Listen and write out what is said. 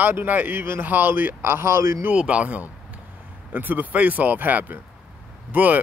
I do not even hardly knew about him until the face-off happened. But